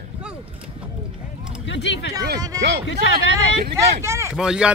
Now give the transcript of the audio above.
Good defense. Good. Go. Good job, Evan. Get it again. Come on, you got